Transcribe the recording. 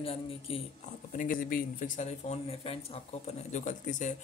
जानेंगे कि आप अपने किसी भी इन्फिनिक्स वाले फ़ोन में फ्रेंड्स आपको अपने जो गलती से।